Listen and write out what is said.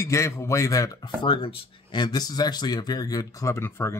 Gave away that fragrance, and this is actually a very good clubbing fragrance.